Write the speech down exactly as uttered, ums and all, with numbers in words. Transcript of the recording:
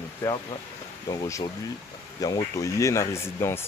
Perdre. Donc aujourd'hui, yango toye na résidence.